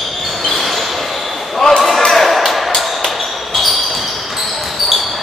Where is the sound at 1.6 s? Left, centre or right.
Centre.